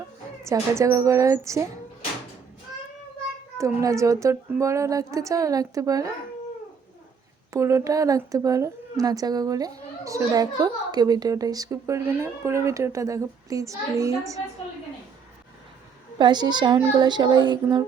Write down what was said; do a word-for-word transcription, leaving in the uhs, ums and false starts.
চাকা চাকা করা হচ্ছে। তোমরা যত বড় রাখতে চাও রাখতে পারো, পুরোটা রাখতে পারো না চাকা করে। সো দেখো, কেউ ভিডিওটা স্কিপ করবে না, পুরো ভিডিওটা দেখো প্লিজ প্লিজ। পাশের সাউন্ডগুলো সবাই ইগনোর।